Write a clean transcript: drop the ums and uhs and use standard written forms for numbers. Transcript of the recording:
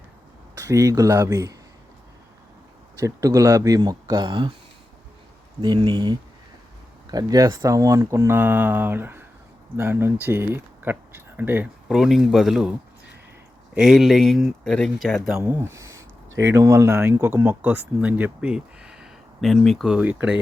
Tree గులాబీ, చెట్టు గులాబీ మొక్క. దీన్ని కట్ చేస్తాము అనుకున్న దాని నుంచి కట్ అంటే ప్రూనింగ్ బదులు ఎయిర్ లేయింగ్ చేద్దాము. చేయడం వలన ఇంకొక మొక్క వస్తుందని చెప్పి నేను మీకు ఇక్కడ.